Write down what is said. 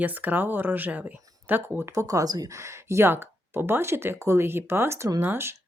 Яскраво рожевий. Так от, показую, як побачити, коли гіпеаструм наш.